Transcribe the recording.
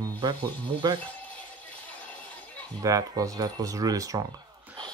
Move back, move back. That was really strong.